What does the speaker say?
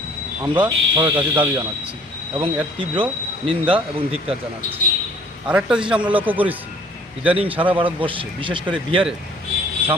আমরা সরকারের কাছে দাবি জানাচ্ছি এবং এর তীব্র নিন্দা এবং ধিক্কার জানাচ্ছি। আর একটা জিনিস আমরা লক্ষ্য করেছি, ইদানিং সারা ভারতবর্ষে, বিশেষ করে বিহারে।